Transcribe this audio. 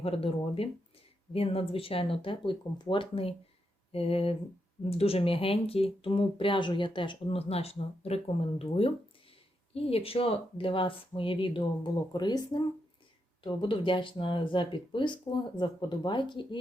Гардеробі. Він надзвичайно теплий, комфортний, дуже м'ягенький, тому пряжу я теж однозначно рекомендую. І якщо для вас моє відео було корисним, то буду вдячна за підписку, за вподобайки. І